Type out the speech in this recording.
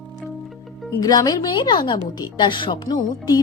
গ্রামের মেয়ে রাঙামতি, তার স্বপ্ন।